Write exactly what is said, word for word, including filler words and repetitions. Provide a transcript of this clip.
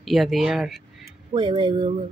Yeah, they are. Wait, wait, wait, wait.